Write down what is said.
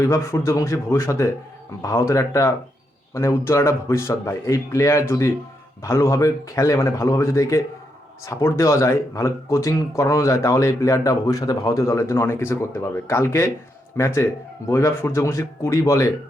বৈভব সূর্যবংশী ভবিষ্যতে ভারতের একটা মানে উজ্জ্বল একটা ভবিষ্যৎ ভাই। এই প্লেয়ার যদি ভালোভাবে খেলে, মানে ভালোভাবে যদি একে সাপোর্ট দেওয়া যায়, ভালো কোচিং করানো যায়, তাহলে এই প্লেয়ারটা ভবিষ্যতে ভারতীয় দলের জন্য অনেক কিছু করতে পারবে। কালকে ম্যাচে বৈভব সূর্যবংশী 20 বলে